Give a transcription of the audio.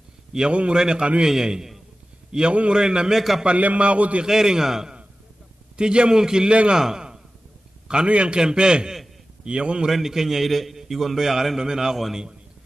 Yaxu ŋureni xanuye ɲa yi. Yaxu ŋureni na me kappalle maxu ti xeeri ŋa, ti jemun killen ŋa, xanuyen xenpe. Yaxu ŋuren ni ke ɲa yi de, i gondo yaxaren do me na xoni.